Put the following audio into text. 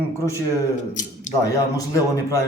Коротше, да, я, можливо, неправильно.